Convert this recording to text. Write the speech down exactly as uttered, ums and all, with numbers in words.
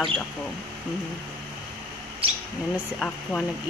Ako. Mm. Yan na si Aqua nag.